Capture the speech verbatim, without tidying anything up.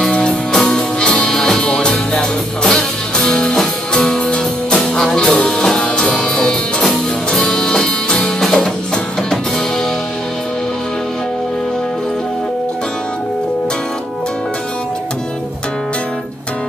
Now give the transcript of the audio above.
Seems like morning never comes. I know that I don't hold a gun.